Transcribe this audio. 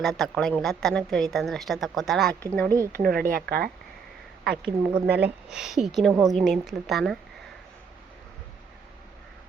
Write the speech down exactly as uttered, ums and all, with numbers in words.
ತಕ್ಕೊಳಂಗಿಲ್ಲ, ತನಗೆ ತಿಳಿತಂದ್ರೆ ಅಷ್ಟೇ ತಕ್ಕೋತಾಳೆ. ಆಕಿದ್ ನೋಡಿ ಈಕಿನೂ ರೆಡಿ ಆಕ್ಕಾಳ. ಆಕಿದ್ ಮುಗಿದ್ಮೇಲೆ ಈಕಿನೂ ಹೋಗಿ ನಿಂತ್ಲು ತಾನ.